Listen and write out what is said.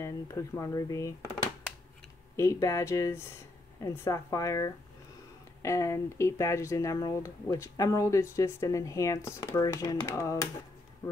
Pokemon Ruby, 8 badges in Sapphire, and 8 badges in Emerald, which Emerald is just an enhanced version of